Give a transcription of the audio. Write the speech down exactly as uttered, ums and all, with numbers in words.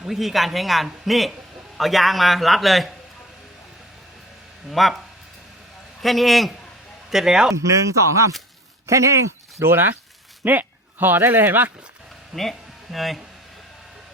วิธีการใช้งานนี่ เอายางมารัดเลย มับ แค่นี้เอง เสร็จแล้วหนึ่งสองสามแค่นี้เอง ดูนะ นี่ห่อได้เลยเห็นปะ นี่เนย